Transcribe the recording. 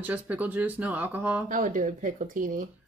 Just pickle juice, no alcohol. I would do a pickletini.